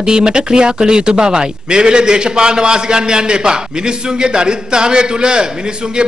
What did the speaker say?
දීමට ක්‍රියා කළ යුතු බවයි. මේ වෙලේ දේශපාලන වාසි ගන්න යන්න එපා. මිනිස්සුන්ගේ දරිද්‍රතාවය තුල මිනිස්සුන්ගේ